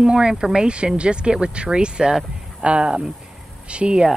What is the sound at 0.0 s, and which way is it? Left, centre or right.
Speech, centre.